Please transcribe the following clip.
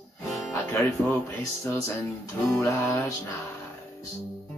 I carry four pistols and two large knives.